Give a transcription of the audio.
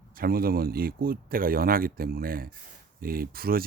잘못하면 이 꽃대가 연하기 때문에 이 부러지.